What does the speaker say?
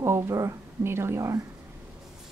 Over needle yarn.